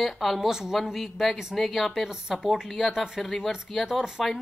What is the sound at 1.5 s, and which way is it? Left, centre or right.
Speech, centre.